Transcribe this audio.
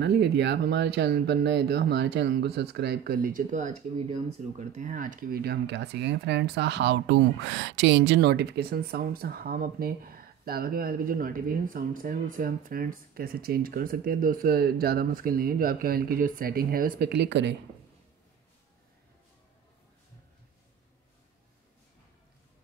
यदि आप हमारे चैनल पर नए हैं तो हमारे चैनल को सब्सक्राइब कर लीजिए। तो आज की वीडियो हम शुरू करते हैं। आज की वीडियो हम क्या सीखेंगे friends, how to change notification sounds. हम अपने लावा के मोबाइल के जो नोटिफिकेशन साउंड्स हैं उसे हम फ्रेंड्स कैसे चेंज कर सकते हैं। दोस्तों ज़्यादा मुश्किल नहीं है, जो आपके मोबाइल की जो सेटिंग है उस पर क्लिक करें।